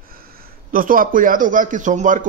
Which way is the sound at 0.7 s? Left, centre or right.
Right.